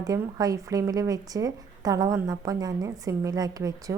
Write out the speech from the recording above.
ആദ്യം ഹൈ ഫ്ലെയിമിൽ വെച്ച് തള വന്നപ്പോൾ ഞാൻ സിമ്മിലാക്കി വെച്ചു.